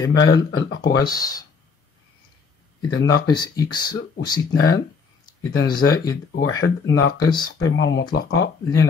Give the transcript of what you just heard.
استعمال الأقواس. إذا ناقص x أس 2، إذا زائد 1 ناقص قيمة المطلقة.